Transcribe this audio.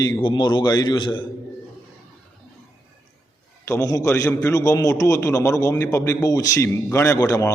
ગામમાં રોગ આવી રહ્યો છે, તો અમે શું કરીશું? પેલું ગામ મોટું હતું ને અમારું ગામની પબ્લિક બહુ ઓછી, ગણ્યા ગોઠે માણસ.